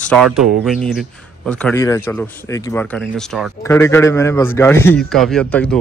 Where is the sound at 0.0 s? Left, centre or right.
Centre.